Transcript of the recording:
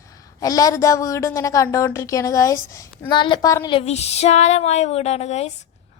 എല്ലാവരും ഇതാ വീട് ഇങ്ങനെ കണ്ടുകൊണ്ടിരിക്കുകയാണ് ഗൈസ്. നല്ല പറഞ്ഞില്ലേ, വിശാലമായ വീടാണ് ഗൈസ്.